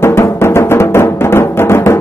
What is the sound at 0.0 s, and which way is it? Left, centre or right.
Music, left.